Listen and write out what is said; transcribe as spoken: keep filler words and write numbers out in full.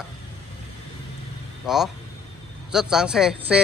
Đó, rất dáng xe. Xe.